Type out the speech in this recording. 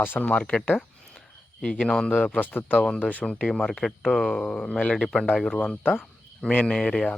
Hassan market ಈಗಿನ ಒಂದು ಪ್ರಸ್ತುತ ಒಂದು ಶುಂಠಿ ಮಾರ್ಕೆಟು ಮೇಲೆ ಡಿಪೆಂಡ್ ಆಗಿರುವಂಥ ಮೇನ್ ಏರಿಯಾ.